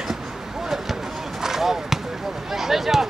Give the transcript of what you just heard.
Sędzia!